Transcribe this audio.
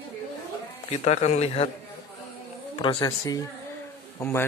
Kita akan lihat prosesi.